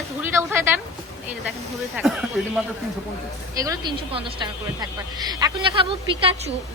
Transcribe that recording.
হুডিটা উঠায় দেন, এই যে দেখেন হুডি থাকবে। এটি মাত্র 350। এগুলো 350 টাকা করে থাকবে। এখন দেখাবো পিকাচু।